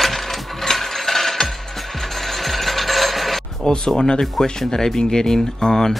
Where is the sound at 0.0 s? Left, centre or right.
Centre.